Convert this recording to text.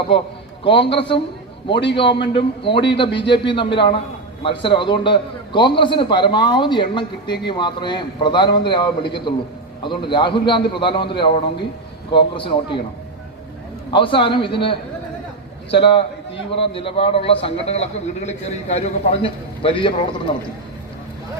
അപ്പോൾ കോൺഗ്രസും മോഡി ഗവൺമെന്റും മോഡിയുടെ BJPയും തമ്മിലാണ് മത്സരം. അതുകൊണ്ട് കോൺഗ്രസിന് പരമാവധി എണ്ണം കിട്ടിയെങ്കിൽ മാത്രമേ പ്രധാനമന്ത്രി ആവാൻ വിളിക്കത്തുള്ളൂ. അതുകൊണ്ട് രാഹുൽ ഗാന്ധി പ്രധാനമന്ത്രി ആവണമെങ്കിൽ കോൺഗ്രസിന് വോട്ട് ചെയ്യണം. അവസാനം ഇതിന് ചില തീവ്ര നിലപാടുള്ള സംഘടനകളൊക്കെ വീടുകളിൽ കയറി ഈ കാര്യമൊക്കെ പറഞ്ഞ് വലിയ പ്രവർത്തനം നടത്തി.